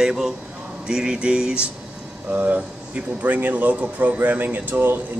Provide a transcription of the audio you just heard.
Cable, DVDs, people bring in local programming. It's all in.